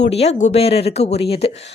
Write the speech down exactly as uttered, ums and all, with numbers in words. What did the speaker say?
கூடிய குபேரருக்கு உரியது.